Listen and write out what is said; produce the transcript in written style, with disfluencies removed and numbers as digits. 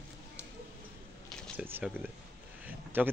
چک دے۔ چک۔